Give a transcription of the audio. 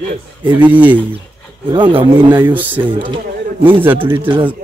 Ebiri eyo, bweba nga mulinayo ssente muyinza tuleetera.